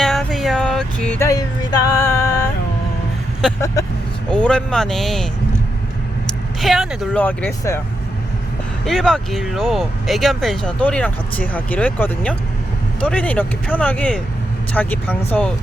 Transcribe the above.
안녕하세요, 길다입니다. 오랜만에 태안을 놀러 가기로 했어요. 1박 2일로 애견 펜션 또리랑 같이 가기로 했거든요. 또리는 이렇게 편하게 자기 방석.